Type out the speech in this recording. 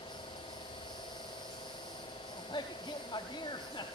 I think it's getting my gears now.